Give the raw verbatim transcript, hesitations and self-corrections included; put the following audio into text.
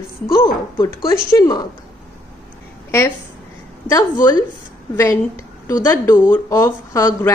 Go? Put question mark. F. The wolf went to the door of her